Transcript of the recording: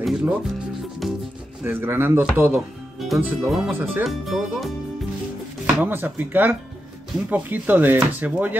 Irlo desgranando todo. Entonces lo vamos a hacer todo. Vamos a picar un poquito de cebolla.